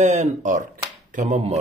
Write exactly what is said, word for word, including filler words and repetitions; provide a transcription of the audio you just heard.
Arc كمان مرة.